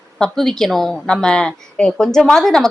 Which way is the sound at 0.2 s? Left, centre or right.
Centre.